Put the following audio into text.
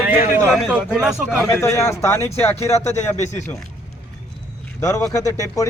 કીધું એમ તો ખુલાસો કર. અમે તો અહીંયા સ્થાનિક છે, આખી રાત જ અહીંયા બેસીશું. દર વખતે ટેપ પડી.